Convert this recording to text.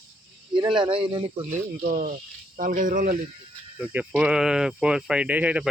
ఈనలేనా, ఈయనకి ఉంది, ఇంకో 4-5 రోజులు. Okay, 4-5 days అయితే.